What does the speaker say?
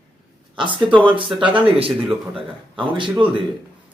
আজকে তো আমার কাছে টাকা নেই বেশি, 2 লক্ষ টাকা আমাকে শিডিউল দেবে।